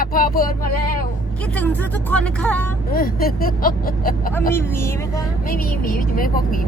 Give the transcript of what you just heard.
พอเพลินมาแล้ว คิดถึงทุกคนนะคะ ว่ามีหวีไหมคะ ไม่มีหวีจะไม่พกหวี